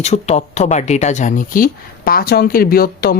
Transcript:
কিছু তথ্য বা ডেটা জানি কি 5 অঙ্কের বৃহত্তম।